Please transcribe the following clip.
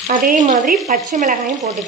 அதே மாதிரி பச்சை மிளகாயும் போட்டு.